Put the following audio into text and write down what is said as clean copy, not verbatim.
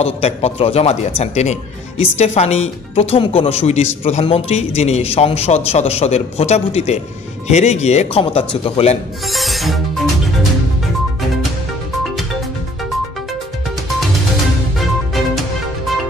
পদত্যাগপত্র জমা দিয়েছেন তিনি। স্টেফানি প্রথম কোনো সুইডিশ প্রধানমন্ত্রী যিনি সংসদ সদস্যদের ভোটাভুটিতে হেরে গিয়ে ক্ষমতাচ্যুত হলেন।